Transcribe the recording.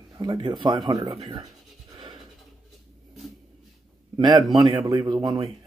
I'd like to hit a 500 up here. Mad Money, I believe, was the one we